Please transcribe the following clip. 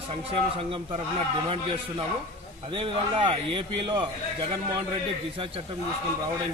సంక్షేమ సంఘం తరఫున డిమాండ్ చేస్తున్నాము. అదేవిధంగా ఏపీలో జగన్మోహన్ రెడ్డి దిశ చట్టం తీసుకుని రావడం.